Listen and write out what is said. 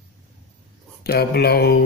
Cov plaub.